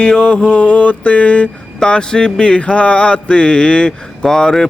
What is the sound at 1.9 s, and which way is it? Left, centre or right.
Mantra, left.